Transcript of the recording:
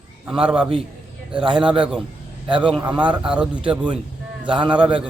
আমার ভাবি রাহেনা বেগম এবং আমার আরও দুইটা বোন জাহানারা বেগম।